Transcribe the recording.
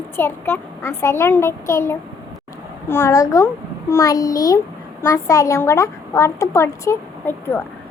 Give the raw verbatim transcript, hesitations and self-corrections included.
ചേർക്ക മസാല ഉണ്ടാക്കിയല്ലോ. മുളകും മല്ലിയും മസാലയും കൂടെ വറുത്ത് പൊടിച്ച് വയ്ക്കുക.